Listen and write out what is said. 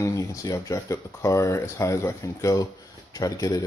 You can see I've jacked up the car as high as I can go. Try to get it